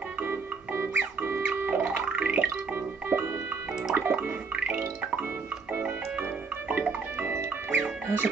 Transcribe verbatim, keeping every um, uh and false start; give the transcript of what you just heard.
There's a